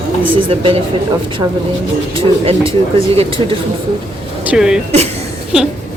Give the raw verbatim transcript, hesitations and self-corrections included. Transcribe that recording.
This is the benefit of traveling two and two because you get two different food. True.